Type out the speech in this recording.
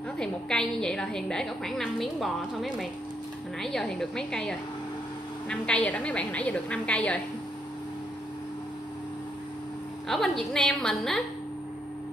Đó thì một cây như vậy là Hiền để có khoảng 5 miếng bò thôi mấy bạn. Hồi nãy giờ Hiền được mấy cây rồi? 5 cây rồi đó mấy bạn, hồi nãy giờ được 5 cây rồi. Ở bên Việt Nam mình á.